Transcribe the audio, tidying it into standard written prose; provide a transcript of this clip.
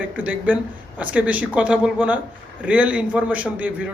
একটু দেখবেন। আজকে বেশি কথা বলবো না, রিয়েল ইনফরমেশন দিয়ে ভিডিও।